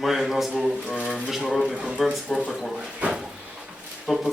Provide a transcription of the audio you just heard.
Має назву Міжнародний конвент Спорта Кот. Тобто